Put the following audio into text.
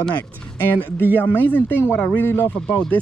Connect. And the amazing thing, what I really love about this